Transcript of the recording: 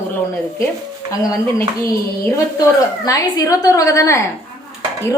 ஊரில் ஒன்று இருக்குது. அங்கே வந்து இன்னைக்கு 21 நாகேஷ் 21 வகை தானே?